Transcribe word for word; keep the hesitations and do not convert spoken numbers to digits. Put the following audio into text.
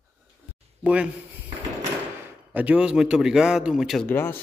Bueno, adiós, muito obrigado, muchas gracias.